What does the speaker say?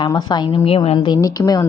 ஃபேமஸாக இன்னுமே வந்து இன்றைக்குமே வந்து.